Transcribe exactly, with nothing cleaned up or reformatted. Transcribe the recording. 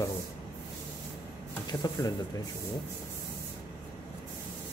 캐터필랜드도 해주고.